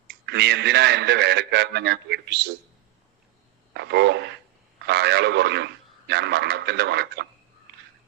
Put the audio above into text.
നീ എന്തിനാ എന്റെ വേലക്കാരനെ ഞാൻ പേടിപ്പിച്ചത്? അപ്പോ അയാള് പറഞ്ഞു, ഞാൻ മരണത്തിന്റെ മലക്കാണ്.